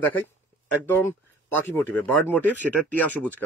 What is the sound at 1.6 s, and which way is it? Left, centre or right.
Speech, centre.